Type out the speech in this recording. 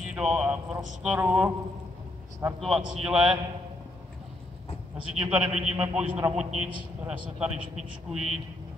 Do prostoru startu a cíle. Mezitím tady vidíme boj zdravotnic, které se tady špičkují.